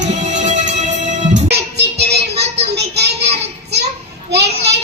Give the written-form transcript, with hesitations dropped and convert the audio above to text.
വെച്ചിട്ട് വരുമ്പോ തുമ്പിക്കൈ നിറച്ച് വെള്ളം.